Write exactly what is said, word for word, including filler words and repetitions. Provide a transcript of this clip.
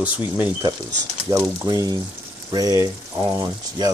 Sweet mini peppers. Yellow, green, red, orange, yellow.